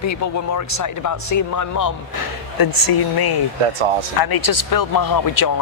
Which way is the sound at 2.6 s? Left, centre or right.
Left.